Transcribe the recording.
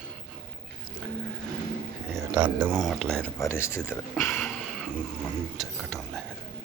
ఏమిటి అర్థం అవ్వట్లేదు పరిస్థితులు. మంచి ఎక్కటం లేదు.